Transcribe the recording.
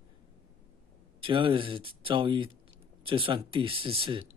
9月20周一，这算第四次。